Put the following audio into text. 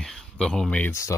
The homemade stuff.